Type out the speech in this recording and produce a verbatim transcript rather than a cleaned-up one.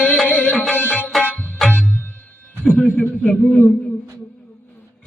પ્રભુ.